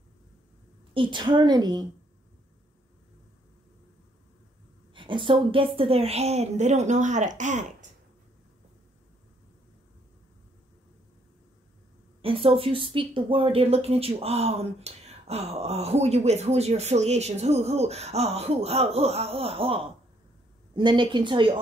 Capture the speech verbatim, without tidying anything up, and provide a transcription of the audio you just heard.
Eternity. And so it gets to their head and they don't know how to act. And so if you speak the word, they're looking at you, oh, oh, oh who are you with? Who is your affiliations? Who, who, oh, who, oh, who, oh, oh, oh. And then they can tell you,